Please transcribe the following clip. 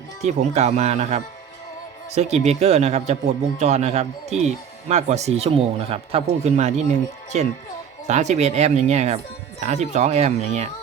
ที่ผมกล่าวมานะครับ เซอร์กิตเบรกเกอร์นะครับจะปลดวงจรนะครับที่มากกว่า 4 ชั่วโมงนะครับ ถ้าพุ่งขึ้นมานิดนึง เช่น 31 แอมป์อย่างเงี้ยครับ 32 แอมป์อย่างเงี้ย